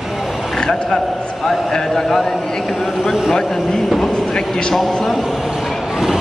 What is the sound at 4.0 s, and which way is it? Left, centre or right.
Speech, centre.